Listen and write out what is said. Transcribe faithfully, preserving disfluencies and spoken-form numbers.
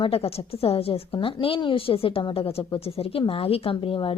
టమాటా కచప్తో serve చేసుకున్నా. నేను use చేసే టమాటా కచప్ వచ్చేసరికి మ్యాగీ కంపెనీ వాడి.